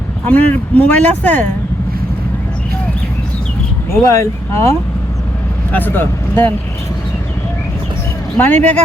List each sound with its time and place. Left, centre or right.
0.3 s speech: left
3.9 s speech: left
5.7 s speech: left
8.4 s speech: left